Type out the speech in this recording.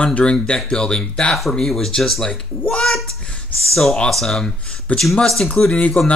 During deck building. That for me was just like, what? So awesome. But you must include an equal